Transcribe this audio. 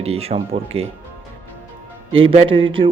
সম্পর্কে। এই ব্যাটারিটির